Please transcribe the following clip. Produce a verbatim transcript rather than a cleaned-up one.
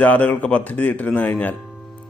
ജാഥകൾക്ക് പദ്ധതി ഇട്ടിരുന്നു കഴിഞ്ഞാൽ.